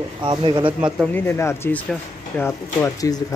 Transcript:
आपने गलत मतलब नहीं लेना हर चीज़ का कि आपको हर चीज़ दिखा।